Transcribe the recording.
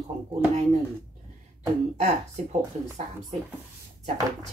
ของคุณใน1ถึง16ถึง30จะเป็น